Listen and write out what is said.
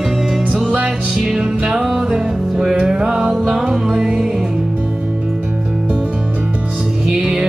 To let you know that we're all lonely. So here.